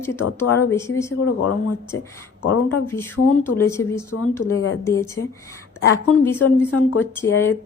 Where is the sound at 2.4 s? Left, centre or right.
Left.